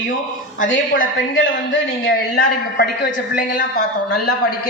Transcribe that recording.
அதே போல பெண்களை வந்து நீங்க எல்லாரும் இங்க படிக்க வச்ச பிள்ளைங்கெல்லாம் பார்த்தோம், நல்லா படிக்க.